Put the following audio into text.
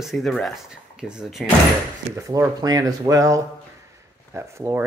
See the rest. Gives us a chance to see the floor plan as well. That floor.